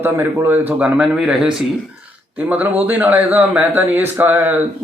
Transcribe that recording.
تاں میرے کول ایتھوں گن مین وی رہے سی تے مطلب اوہدے نال ایہدا میں تاں نہیں اس۔